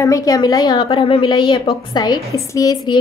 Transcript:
हमें क्या मिला, यहाँ पर हमें मिला ये एपॉक्साइड, इसलिए इस